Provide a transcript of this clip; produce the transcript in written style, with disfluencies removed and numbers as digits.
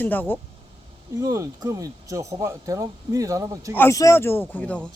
신다고? 이걸 그러면 저 호박 대노 미니 단호박 저기 아, 있어야죠, 거기다가.